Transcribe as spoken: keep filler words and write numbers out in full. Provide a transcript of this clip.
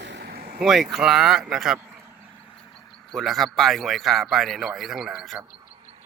ห้วยคล้านะครับ พูดแล้วครับป้ายห้วยคล้าป้ายหน่อยๆทั้งหนาครับ